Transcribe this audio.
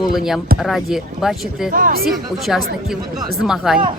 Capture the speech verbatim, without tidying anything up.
Задоволенням раді бачити всіх учасників змагань.